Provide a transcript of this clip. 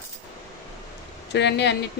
చూడండి, అన్నిటిని.